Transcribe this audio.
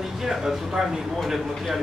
Є тотальний огляд матеріалів.